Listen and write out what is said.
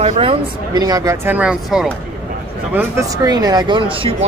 Rounds, meaning I've got 10 rounds total. So with the screen and I go and shoot one.